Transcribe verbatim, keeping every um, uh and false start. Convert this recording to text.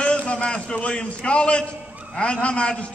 Master William Scarlett and Her Majesty.